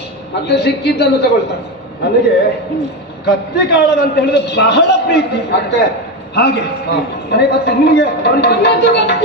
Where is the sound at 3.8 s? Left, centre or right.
Left.